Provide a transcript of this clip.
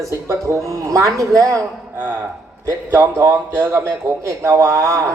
สิงห์ปทุม มันอีกแล้ว เพชรจอมทองเจอกับแม่โขงเอกนาวา